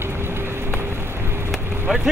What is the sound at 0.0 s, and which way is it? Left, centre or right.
Vehicle, right.